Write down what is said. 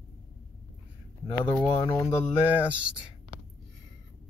Another one on the list.